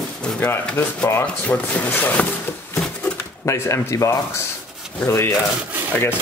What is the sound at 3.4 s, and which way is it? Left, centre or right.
Speech, left.